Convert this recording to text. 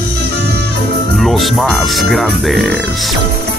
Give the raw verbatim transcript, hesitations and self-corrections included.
Los más grandes.